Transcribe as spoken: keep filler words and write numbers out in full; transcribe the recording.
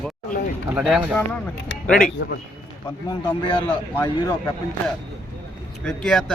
Ready. పంతొమ్మిది వందల తొంభై ఆరులో మా హీరో ప్రపంచ ప్రఖ్యాత.